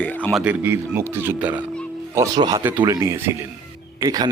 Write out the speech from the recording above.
আমাদের বীর মুক্তিযোদ্ধারা অস্ত্র হাতে তুলে নিয়েছিলেন। এখানে।